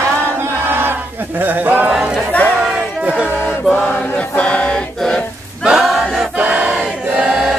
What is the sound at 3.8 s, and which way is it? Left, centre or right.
Choir, left.